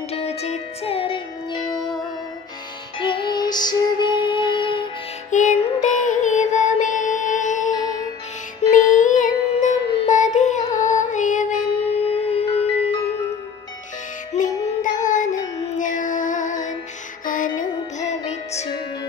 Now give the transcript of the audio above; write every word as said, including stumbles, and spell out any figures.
രുചിച്ചറിഞ്ഞു. യേശുവേ എൻ ദൈവമേ, നീ എന്നും മതിയായവൻ. നിന്ദാനം ഞാൻ അനുഭവിച്ചു.